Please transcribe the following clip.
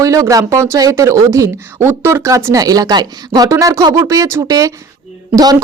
গ্রাম পঞ্চায়েতের অধীন উত্তর কাচনা এলাকায়। ঘটনার খবর পেয়ে ছুটে।